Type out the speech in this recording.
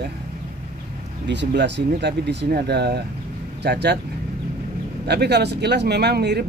Di sebelah sini, tapi di sini ada cacat. Tapi kalau sekilas memang mirip.